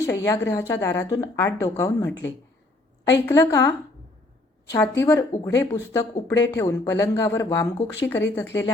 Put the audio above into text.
शय्यागृहाच्या दारातून आत डोकावून म्हटले, ऐकलं का? छातीवर उघडे पुस्तक उपडे ठेवून पलंगावर वामकुक्षी करीत असलेल्या.